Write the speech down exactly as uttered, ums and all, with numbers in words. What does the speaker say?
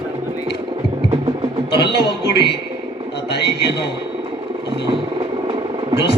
ತಾವೆಲ್ಲ ಒಗ್ಗೂಡಿ ಆ ತಾಯಿಗೇನು ಒಂದು ದೇವಸ್ಥಾನ.